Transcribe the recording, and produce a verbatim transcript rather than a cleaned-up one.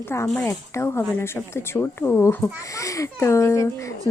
তো আমার একটাও হবে না, সব তো ছোটো। তো।